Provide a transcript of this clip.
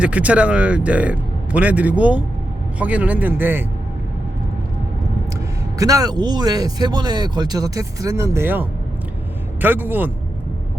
이제 그 차량을 이제 보내드리고 확인을 했는데, 그날 오후에 세 번에 걸쳐서 테스트를 했는데요. 결국은